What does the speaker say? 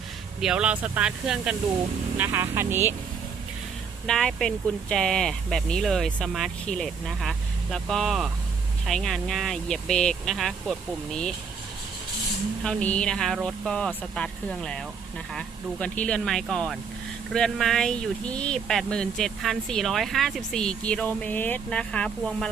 เดี๋ยวเราสตาร์ทเครื่องกันดูนะคะคันนี้ ได้เป็นกุญแจแบบนี้เลย Smart Keyless นะคะ แล้วก็ใช้งานง่ายเหยียบเบรกนะคะ กดปุ่มนี้ เท่านี้นะคะ รถก็สตาร์ทเครื่องแล้วนะคะ ดูกันที่เรือนไมล์ก่อน เรือนไมล์อยู่ที่ 87,454 กิโลเมตรนะคะ พวงมา